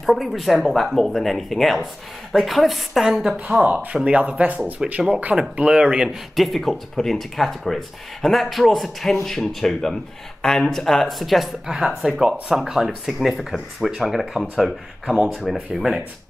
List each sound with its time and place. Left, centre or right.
0.0 s speech: centre
3.6 s speech: centre
6.0 s speech: centre